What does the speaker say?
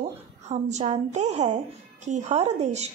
हम जानते हैं कि हर देश।